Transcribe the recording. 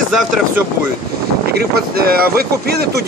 Завтра все будет. Я говорю: «А вы купили ту